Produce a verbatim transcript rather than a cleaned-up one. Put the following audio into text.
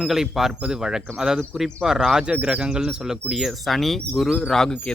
பார்ப்பது வழக்கம். அதாவது குறிப்பாக ராஜ கிரகங்கள்னு சொல்லக்கூடிய சனி, குரு, ராகு, கேது.